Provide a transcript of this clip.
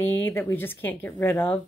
That we just can't get rid of.